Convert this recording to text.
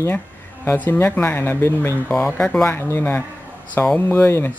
Nhé. Xin nhắc lại là bên mình có các loại như là 60 này,